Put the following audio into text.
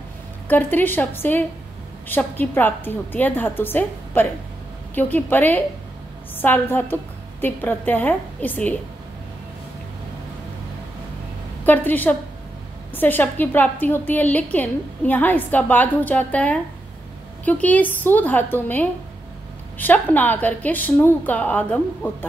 कर्तरी शब्द से शब्द की प्राप्ति होती है धातु से परे, क्योंकि परे सार्वधातुक तिप प्रत्यय है, इसलिए कर्तरी शब्द से शब्द की प्राप्ति होती है। लेकिन यहाँ इसका बाद हो जाता है क्योंकि सु धातु में शप ना आकर के श्नु का आगम होता।